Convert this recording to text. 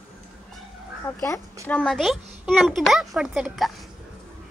Okay, ഇത്ര മതി. ഇനി നമുക്കിത് പൊടിച്ചെടുക്കാം.